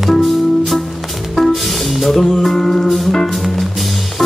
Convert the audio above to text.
Another world.